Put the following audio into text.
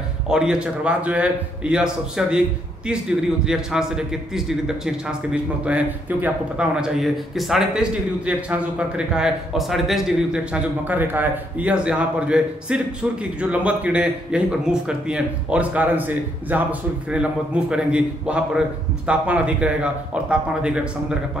और यह चक्रवात जो है यह सबसे अधिक 30 डिग्री उत्तरी अक्षांश से लेकर 30 डिग्री दक्षिण अक्षांश के बीच में होते हैं, क्योंकि आपको पता होना चाहिए कि 23.5 डिग्री उत्तरी अक्षांश जो कर्क रेखा है और 23.5 डिग्री उत्तरी अक्षांश जो मकर रेखा है, यह यहाँ पर जो है सिर्फ सूर्य की जो लंबवत किरणें यहीं पर मूव करती हैं और इस कारण से जहाँ पर सूर्य की किरणें लंबवत मूव करेंगी वहाँ पर तापमान अधिक रहेगा और तापमान अधिक रहेगा, समुद्र का।